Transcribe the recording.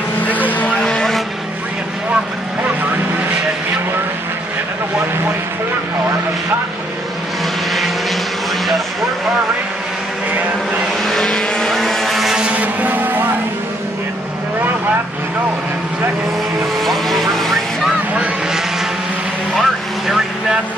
Single file 1, 2, 3, and 4 with Torbert and Mueller, and then the 124 car of Conley. So we've got a 4-car race and 4 laps to go. And second heat of the Buffalo River Race Car Art carries that.